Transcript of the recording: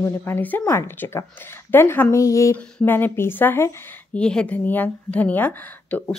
पानी से मार लीजिएगा। Then हमें ये मैंने पीसा है, ये है धनिया तो।